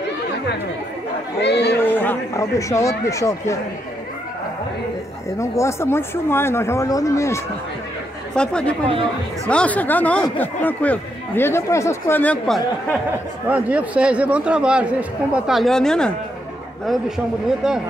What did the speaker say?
Ô, rapaz, o bichão, outro bichão aqui. Ele não gosta muito de filmar, nós já olhou em mim. Sai pra dir, pode ir. Não, chegar não, tá tranquilo. Vídeo é pra essas coisas mesmo, pai. Bom dia pra vocês, e bom trabalho. Vocês estão batalhando, né? Aí o bichão bonito, né?